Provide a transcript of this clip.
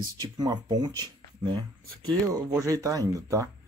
Tipo uma ponte, né? Isso aqui eu vou ajeitar ainda, tá?